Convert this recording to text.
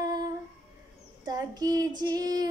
Tagi.